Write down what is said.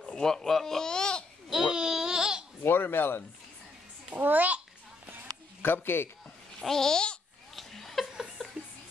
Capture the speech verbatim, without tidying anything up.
What, what, what, what? Watermelon. Cupcake.